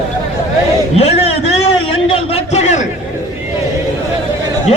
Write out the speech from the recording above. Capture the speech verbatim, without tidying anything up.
எழுதிய எங்கள் ரட்சகர்.